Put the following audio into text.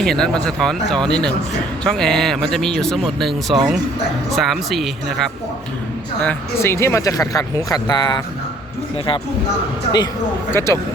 เห็นนั้นมันสะท้อนจอนิดหนึ่งช่องแอร์มันจะมีอยู่สมุด1 2 3 4นะครับ นะสิ่งที่มันจะขัดขัดหูขัดตา นะครับ นี่กระจก